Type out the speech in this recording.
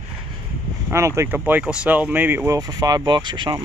I don't think the bike will sell. Maybe it will for $5 or something.